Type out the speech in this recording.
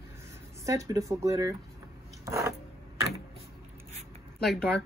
Such beautiful glitter. Like dark